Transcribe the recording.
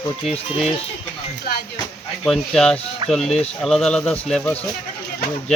25, 30, 50, 40 আলাদা আলাদা স্ল্যাব আছে।